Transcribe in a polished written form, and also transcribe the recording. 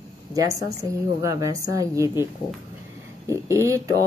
जैसा सही होगा वैसा। ये देखो, ये 8।